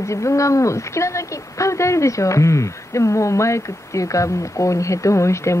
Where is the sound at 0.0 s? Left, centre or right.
Left.